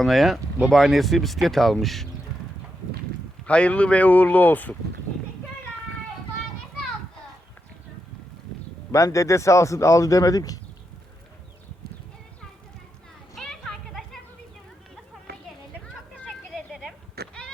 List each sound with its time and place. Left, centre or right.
0.0 s speech: centre
3.4 s speech: centre
8.9 s speech: left
13.3 s children playing: centre
16.5 s a sound: centre